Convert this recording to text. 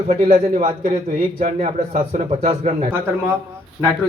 ફર્ટિલાઇઝરની વાત કરીએ તો એક ઝાડને આપણે 750 ગ્રામ ખાતરમાં નાઇટ્રોજન.